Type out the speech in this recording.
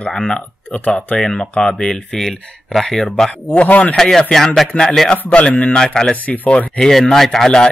عنا قطعتين مقابل فيل رح يربح. وهون الحقيقة في عندك نقلة أفضل من ال knight على ال C 4، هي ال knight على.